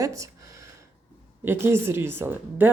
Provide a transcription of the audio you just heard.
який зрізали. Де